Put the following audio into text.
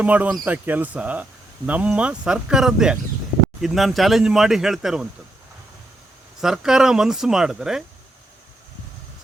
ಮಾಡುವಂಥ ಕೆಲಸ ನಮ್ಮ ಸರ್ಕಾರದ್ದೇ ಆಗುತ್ತೆ. ಇದು ನಾನು ಚಾಲೆಂಜ್ ಮಾಡಿ ಹೇಳ್ತಾ ಇರುವಂಥದ್ದು. ಸರ್ಕಾರ ಮನಸ್ಸು ಮಾಡಿದ್ರೆ.